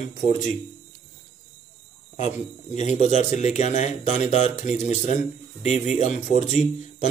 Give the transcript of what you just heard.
4G आप यहीं बाजार से लेके आना है। दानेदार खनिज मिश्रण DVM 4G।